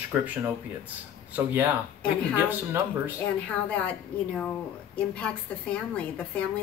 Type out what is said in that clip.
Prescription opiates. So yeah, we can give some numbers. And how that, you know, impacts the family. The family.